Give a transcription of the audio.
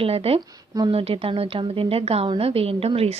ഉള്ളത് 399-ന്റെ ഗൗണ് വീണ്ടും.